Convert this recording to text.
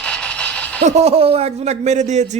ও একজন এক মেরে দিয়েছি।